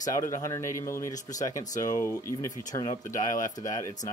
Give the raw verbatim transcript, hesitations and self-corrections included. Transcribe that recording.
Out at a hundred eighty millimeters per second, so even if you turn up the dial after that, it's not